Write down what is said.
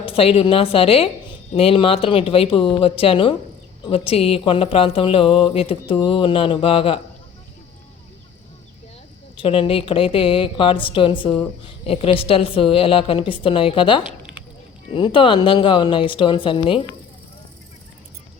Side ఉన్నా సరే నేను మాత్రం ఇటువైపు వచ్చాను. వచ్చి కొండ ప్రాంతంలో వెతుకుతూ ఉన్నాను బాగా. చూడండి, ఇక్కడైతే quartz stones, crystals ఎలా కనిపిస్తున్నాయి కదా, ఎంతో అందంగా ఉన్నాయి స్టోన్స్ అన్నీ.